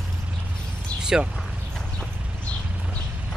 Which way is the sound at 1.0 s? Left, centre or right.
Centre.